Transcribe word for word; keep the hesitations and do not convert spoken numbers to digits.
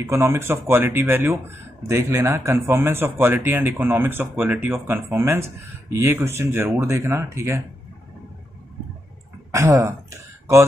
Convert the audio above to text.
Economics of quality value देख लेना, conformance of quality and economics of quality of conformance, ये question जरूर देखना, ठीक है। कॉज।